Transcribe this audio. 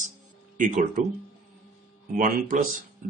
Equal to 1 plus.